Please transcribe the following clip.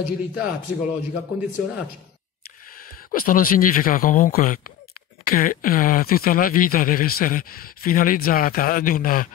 Fragilità psicologica a condizionarci. Questo non significa comunque che tutta la vita deve essere finalizzata ad una